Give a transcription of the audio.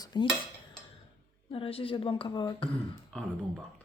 Sobie nic. Na razie zjadłam kawałek. Ale bomba.